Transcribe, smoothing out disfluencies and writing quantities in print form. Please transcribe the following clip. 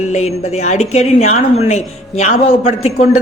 இல்லை என்பதை அடிக்கடி ஞானம் உன்னை ஞாபகப்படுத்தி கொண்டு.